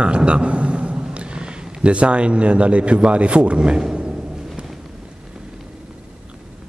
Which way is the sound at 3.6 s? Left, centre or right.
Centre.